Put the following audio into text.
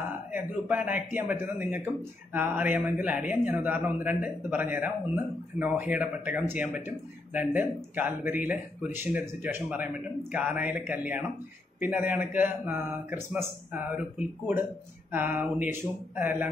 ഗ്രൂപ്പായിട്ട് ആക്ട് ചെയ്യാൻ പറ്റുന്ന നിങ്ങൾക്കും അറിയാമെങ്കിൽ ആഡ് ചെയ്യാം. ഞാൻ ഉദാഹരണം ഒന്ന് രണ്ട് ഇത് പറഞ്ഞുതരാം. ഒന്ന്, നോഹയുടെ പെട്ടകം ചെയ്യാൻ പറ്റും. രണ്ട്, കാൽവരിയിലെ കുരിശിന്റെ ഒരു സിറ്റുവേഷൻ പറയാൻ പറ്റും. കാനായിലെ കല്യാണം, പിന്നെ അതേ കണക്ക് ക്രിസ്മസ് ഒരു പുൽക്കൂട്, ഉണ്ണിയേശുവും എല്ലാം.